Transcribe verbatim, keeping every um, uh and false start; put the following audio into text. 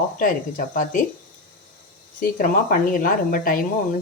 சாஃப்டாக இருக்குது சப்பாத்தி. சீக்கிரமாக பண்ணிடலாம், ரொம்ப டைமும் ஒன்றும்.